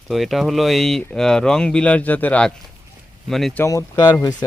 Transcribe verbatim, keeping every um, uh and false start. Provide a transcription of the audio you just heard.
তো এটা হলো এই রং বিলাস জাতের আখ, মানে চমৎকার হয়েছে।